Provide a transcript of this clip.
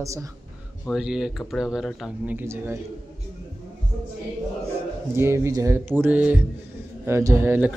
सा। और ये कपड़े वगैरह टांगने की जगह है। ये भी जो है पूरे जो है लकड़ी।